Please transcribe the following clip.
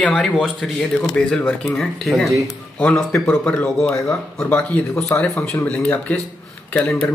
ये हमारी वॉच 3 है, देखो बेजल वर्किंग है, ठीक है, ऑन ऑफ पे प्रॉपर लोगो आएगा। और बाकी ये देखो सारे फंक्शन मिलेंगे आपके, कैलेंडर।